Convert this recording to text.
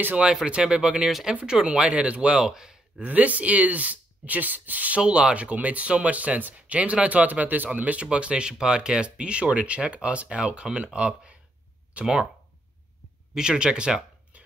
Jason Licht for the Tampa Bay Buccaneers and for Jordan Whitehead as well. This is just so logical, made so much sense. James and I talked about this on the Mr. Bucs Nation podcast. Be sure to check us out coming up tomorrow. Be sure to check us out.